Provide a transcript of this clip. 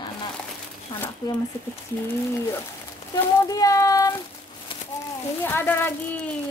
Anakku yang masih kecil. Kemudian ini ada lagi.